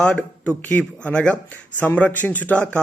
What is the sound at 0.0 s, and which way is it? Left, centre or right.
A man's voice, centre.